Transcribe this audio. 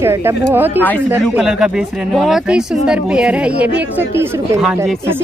Shirt है, बहुत ही सुंदर blue colour का बेस रहने वाला, बहुत ही सुंदर पेयर है। ये भी 130 रुपए। हाँ जी।